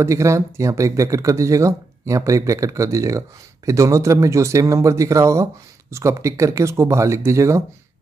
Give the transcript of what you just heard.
दिख रहा है तो यहाँ पर एक ब्रैकेट कर दीजिएगा, यहाँ पर एक ब्रैकेट कर दीजिएगा। फिर दोनों तरफ में जो सेम नंबर दिख रहा होगा उसको आप टिक करके उसको बाहर लिख दीजिएगा।